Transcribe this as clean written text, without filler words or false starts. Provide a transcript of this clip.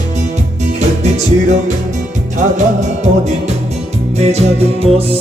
별빛으로 다가오는 내 작은 모습.